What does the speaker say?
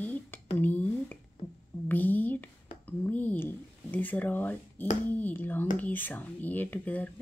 Eat, need, bead, meal. These are all E, long E sound. E together.